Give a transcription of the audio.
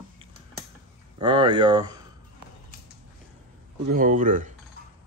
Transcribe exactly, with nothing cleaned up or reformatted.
All right, y'all. Look at her over there.